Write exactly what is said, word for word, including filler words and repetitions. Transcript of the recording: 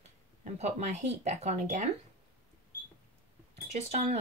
And pop my heat back on again, just on